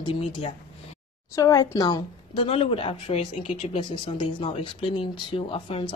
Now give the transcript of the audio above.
The media. So right now, the Nollywood actress Nkechi Blessing Sunday is now explaining to her fans.